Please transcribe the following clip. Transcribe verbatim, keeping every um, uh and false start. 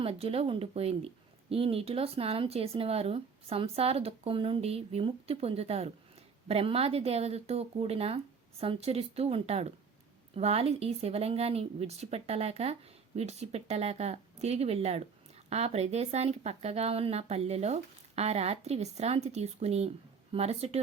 మధ్యలో ఉండిపోయింది. ఈ నీటిలో స్నానం చేసిన వారు సంసార దుఃఖం నుండి విముక్తి పొందుతారు. బ్రహ్మాది దేవతలతో కూడిన సంచరిస్తూ ఉంటాడు. వాలి ఈ శివలింగాన్ని విడిచిపెట్టలేక విడిచిపెట్టలేక తిరిగి వెళ్ళాడు. ఆ ప్రదేశానికి పక్కగా ఉన్న పల్లెలో ఆ రాత్రి విశ్రాంతి తీసుకుని మరుసటి.